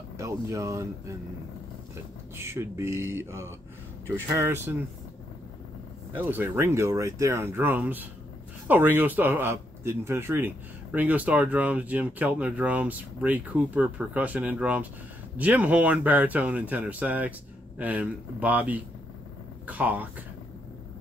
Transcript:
Elton John, and that should be George Harrison. That looks like Ringo right there on drums. Oh, Ringo Starr. Didn't finish reading. Ringo Starr drums, Jim Keltner drums, Ray Cooper percussion and drums, Jim Horn baritone and tenor sax, and Bobby Cock.